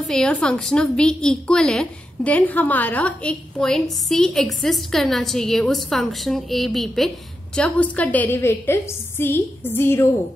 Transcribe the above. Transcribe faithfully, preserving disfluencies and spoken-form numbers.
ए और function of B equal है, then हमारा एक point C exist करना चाहिए उस function A B पे जब उसका derivative C zero हो।